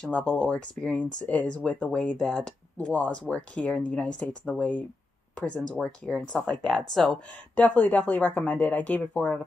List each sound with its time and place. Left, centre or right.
0.0 s speech: centre
7.1 s speech: centre